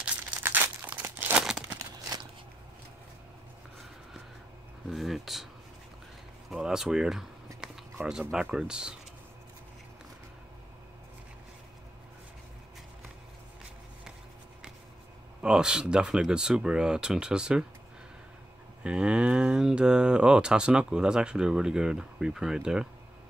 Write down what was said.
Alright. Well, that's weird. Cards are backwards. Oh, it's definitely a good super, Twin Twister. And, oh, Tatsunoko. That's actually a really good reprint right there.